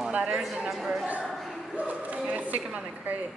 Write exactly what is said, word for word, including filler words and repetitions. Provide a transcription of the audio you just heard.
Letters and numbers. I'm gonna stick them on the crate.